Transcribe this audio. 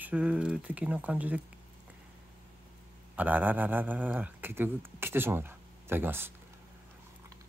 酒的な感じで、あららららららら、結局来てしまうた。いただきます。